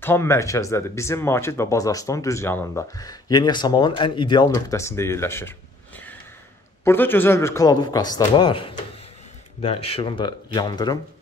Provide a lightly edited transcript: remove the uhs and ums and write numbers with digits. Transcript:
Tam mərkəzdədir. Bizim market və Bazarston düz yanında. Yeni Yasamalın ən ideal nöqtəsində yerləşir. Burada gözəl bir kladovkası da var. Bir dənə işığını da yandırım.